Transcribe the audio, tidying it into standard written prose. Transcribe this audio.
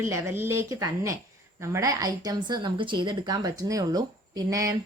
ലെവലിലേക്ക് തന്നെ നമ്മുടെ ഐറ്റംസ് നമുക്ക് ചെയ്തെടുക്കാൻ പറ്റുന്നേ ഉള്ളൂ. പിന്നെ.